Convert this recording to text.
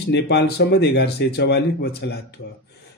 Nepal Samvat 1144 बछलाथ्व।